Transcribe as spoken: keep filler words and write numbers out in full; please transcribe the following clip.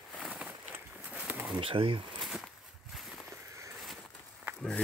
You know what I'm saying? There.